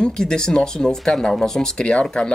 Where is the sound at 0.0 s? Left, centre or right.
Centre.